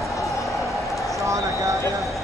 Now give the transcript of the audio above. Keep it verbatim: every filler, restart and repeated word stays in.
Sean, I got you.